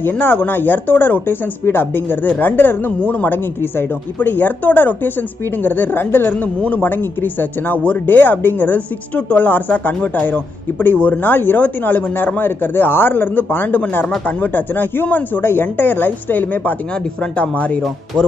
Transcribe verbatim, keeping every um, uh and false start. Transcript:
என்ன ஆகும்னா எர்த்தோட rotation speed அப்படிங்கிறது ரெண்டுல இருந்து மூணு மடங்கு இன்க்ரீஸ் ஆயிடும். இப்படி எர்த்தோட ரொட்டேஷன் ஸ்பீடுங்கிறது ரெண்டுல இருந்து மூணு மடங்கு இன்க்ரீஸ் ஆச்சுன்னா ஒரு டே அப்படிங்கிறது six to twelve ஹவர்ஸா convert ஆயிரும். இப்படி ஒரு நாள் இருபத்தி நாலு மணி நேரமா இருக்கிறது ஆறுல இருந்து பன்னெண்டு மணி நேரமா கன்வெர்ட் ஆச்சுன்னா ஹியூமன்ஸோட என்டையர் லைஃப் ஸ்டைலுமே பாத்தீங்கன்னா டிஃப்ரெண்டா மாறிடும். ஒரு